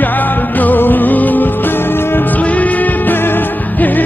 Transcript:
Gotta know who's been sleeping.